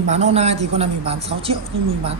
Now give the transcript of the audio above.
Bán online thì con này mình bán 6 triệu nhưng mình bán.